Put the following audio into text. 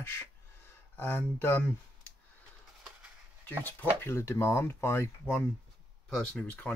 And due to popular demand by one person who was kind